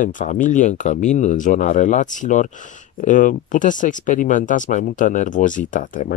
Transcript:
În familie, în cămin, în zona relațiilor, puteți să experimentați mai multă nervozitate, mai